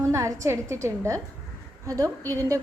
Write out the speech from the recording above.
ഒന്ന് അരച്ചെടുത്തിട്ടുണ്ട്. അതും ഇതിന്റെ.